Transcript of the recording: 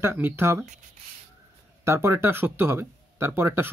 মিথ্যা হবে, তারপর একটা সত্য হবে, তারপর একটা।